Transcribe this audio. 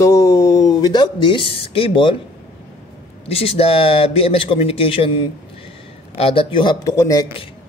So without this cable, this is the BMS communication that you have to connect.